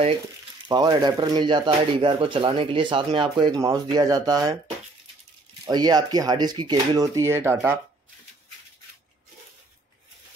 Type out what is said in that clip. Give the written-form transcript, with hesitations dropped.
एक power adapter मिल जाता है DVR को चलाने के लिए। साथ में आपको एक माउस दिया जाता है और ये आपकी हार्ड डिस्क की केबल होती है टाटा।